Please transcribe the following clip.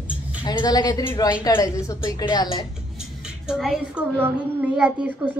आणि त्याला काहीतरी ड्रॉइंग काढायचं, सो तो इकडे आलाय. तो भाई, इसको व्लॉगिंग नहीं आती, इसको.